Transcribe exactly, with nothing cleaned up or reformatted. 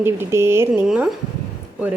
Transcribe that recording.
கிண்டி விட்டுட்டே இருந்திங்கன்னா ஒரு.